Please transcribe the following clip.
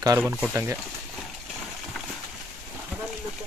Carbon ಕೊಟ್ಟಂಗೆ.